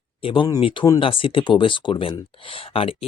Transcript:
এবং মিথুন রাশিতে প্রবেশ করবেন। আর।